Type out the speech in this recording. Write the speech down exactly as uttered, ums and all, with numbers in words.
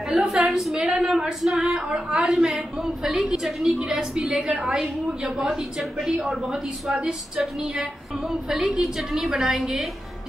Hello friends, मेरा नाम अर्चना है और आज मैं मूंगफली की चटनी की रेसिपी लेकर आई हूँ। यह बहुत ही चटपटी और बहुत ही स्वादिष्ट चटनी है। मूंगफली की चटनी बनाएंगे।